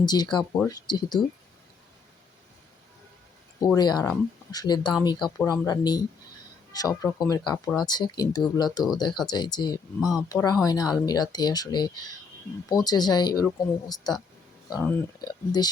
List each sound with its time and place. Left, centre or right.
0.0 s speech: centre
3.8 s speech: centre
15.2 s speech: centre